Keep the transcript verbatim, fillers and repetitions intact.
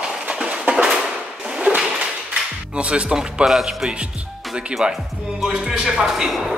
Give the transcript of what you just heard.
Não sei se estão preparados para isto, mas aqui vai. Um, dois, três, c'est parti!